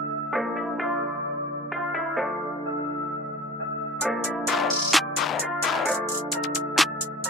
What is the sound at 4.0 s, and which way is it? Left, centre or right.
Music, centre.